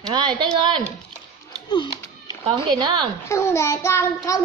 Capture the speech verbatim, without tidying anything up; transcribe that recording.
Rồi tới rồi. Còn gì nữa không? Không để con con.